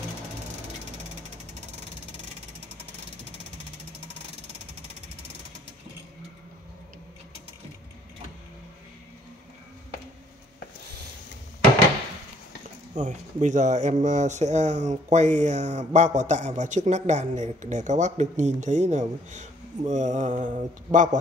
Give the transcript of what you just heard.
Rồi, bây giờ em sẽ quay ba quả tạ và chiếc nắp đàn để các bác được nhìn thấy là ba quả.